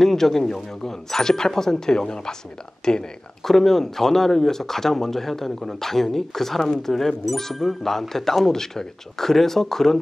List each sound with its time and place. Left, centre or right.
0.0 s speech: centre
3.4 s speech: centre